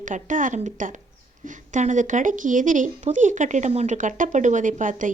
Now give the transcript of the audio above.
கட்ட ஆரம்பித்தார். தனது கடைக்கு எதிரே புதிய கட்டிடம் ஒன்று கட்டப்படுவதை பார்த்த.